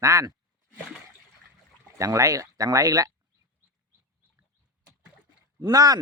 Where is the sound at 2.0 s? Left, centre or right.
Right.